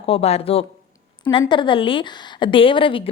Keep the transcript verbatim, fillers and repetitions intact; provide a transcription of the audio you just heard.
ಹಾಕೋಬಾರ್ದು. ನಂತರದಲ್ಲಿ ದೇವರ ವಿಗ್ರಹ.